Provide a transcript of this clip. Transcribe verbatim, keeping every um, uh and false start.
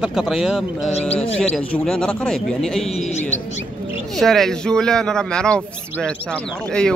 ال quatrième آه، شارع الجولان راه قريب، يعني اي شارع الجولان راه معروف في سباتة، اي.